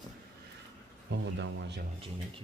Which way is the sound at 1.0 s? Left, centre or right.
Right.